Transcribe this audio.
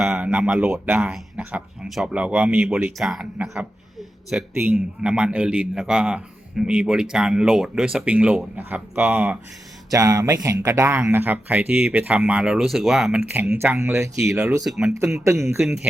นำมาโหลดได้นะครับทางช็อปเราก็มีบริการนะครับ setting น้ำมัน Öhlins แล้วก็มีบริการโหลดด้วยสปริงโหลดนะครับ ก็ จะไม่แข็งกระด้างนะครับ ใครที่ไปทำมาแล้วรู้สึกว่ามันแข็งจังเลยขี่แล้วรู้สึกมันตึงๆขึ้นแข